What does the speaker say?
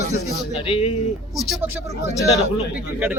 कुठच्या पक्षप्रमुखांच्या तिकीटवर?